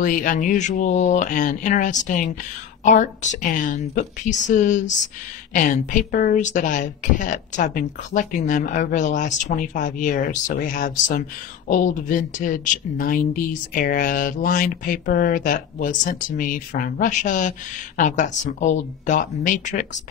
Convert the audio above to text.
Unusual and interesting art and book pieces and papers that I've kept. I've been collecting them over the last 25 years. So we have some old vintage 90s era lined paper that was sent to me from Russia. I've got some old dot matrix